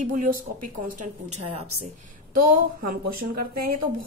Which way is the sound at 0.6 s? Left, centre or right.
Right.